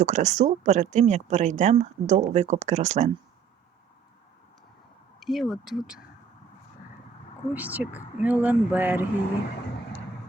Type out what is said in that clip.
Красу перед тим, як перейдемо до викопки рослин. І отут кущик Мюлленбергії.